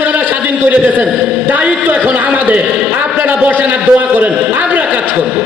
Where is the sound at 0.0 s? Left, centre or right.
Right.